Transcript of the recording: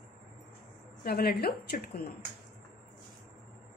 రవ్వ లడ్లు చుట్టుకుందాం.